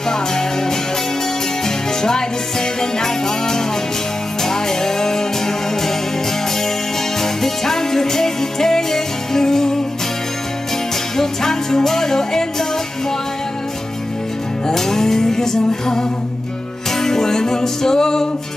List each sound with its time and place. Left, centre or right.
0.1 s music: centre
2.0 s music: centre
7.2 s music: centre
11.1 s music: centre
14.7 s music: centre